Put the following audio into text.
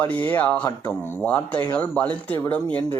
அப்படியே ஆகட்டும், வார்த்தைகள் பலித்துவிடும் என்று.